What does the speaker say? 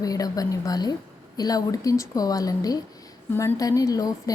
వేడవ్వనివ్వాలి. ఇలా ఉడికించుకోవాలండి. మంటని లో ఫ్లేమ్.